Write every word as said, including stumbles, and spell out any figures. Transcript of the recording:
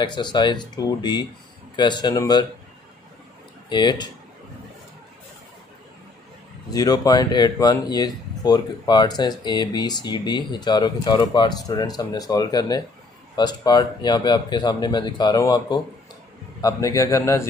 Exercise two D question number eight zero point eight one. ये four parts हैं, A B C D, ये चारों के चारों पार्ट्स स्टूडेंट्स हमने सॉल्व करने। फर्स्ट पार्ट यहाँ पे आपके सामने मैं दिखा रहा हूँ आपको। आपने क्या करना है,